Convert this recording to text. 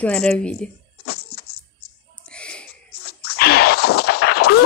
Que maravilha.